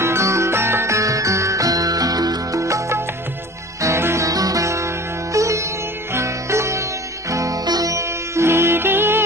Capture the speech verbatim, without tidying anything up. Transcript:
मेरे।